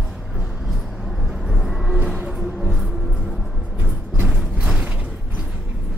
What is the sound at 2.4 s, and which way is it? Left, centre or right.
Music, centre.